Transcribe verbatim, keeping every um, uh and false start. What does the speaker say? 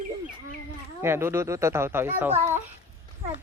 เนี่ยดูดูดูเต่าเต่าเต่าเต่า